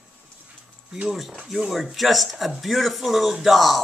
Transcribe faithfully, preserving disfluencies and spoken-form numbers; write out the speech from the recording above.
You, you were just a beautiful little doll.